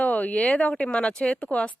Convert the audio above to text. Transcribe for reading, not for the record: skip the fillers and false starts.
ఏదో ఒకటి మన చేతికి.